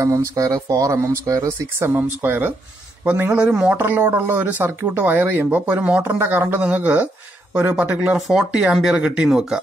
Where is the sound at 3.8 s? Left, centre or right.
Right.